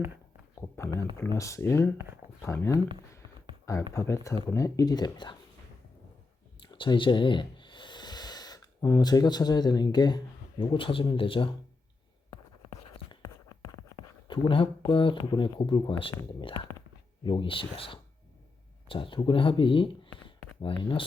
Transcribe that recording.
곱하면 플러스 1 곱하면 알파 베타분의 1이 됩니다. 자, 이제 저희가 찾아야 되는 게 요거 찾으면 되죠. 두 근의 합과 두 근의 곱을 구하시면 됩니다. 여기 식에서. 자, 두 근의 합이 마이너스.